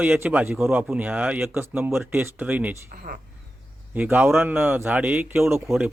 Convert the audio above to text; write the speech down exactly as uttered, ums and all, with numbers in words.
याची भाजी करू आपण. ह्या एकच नंबर टेस्ट राहीन याची. हा. हे गावरान झाड आहे, केवढं खोड आहे.